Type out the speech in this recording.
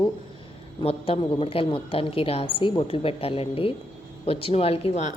మొత్తం గుమ్మడికాయలు మొత్తానికి రాసి బొట్లు పెట్టాలండి. వచ్చిన వాళ్ళకి.